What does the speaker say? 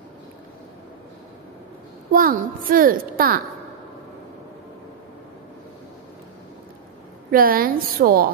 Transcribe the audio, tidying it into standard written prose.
妄自大，人所。